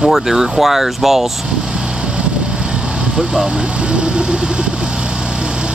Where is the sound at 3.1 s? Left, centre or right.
Centre.